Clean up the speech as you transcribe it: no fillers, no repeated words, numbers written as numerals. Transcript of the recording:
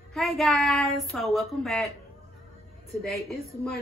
Hey guys, so welcome back. Today is Monday.